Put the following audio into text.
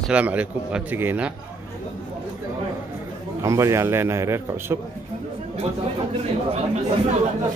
Asalaamu calaykum, waa tegaynaa, hambalyaan leenahay reerka cusub.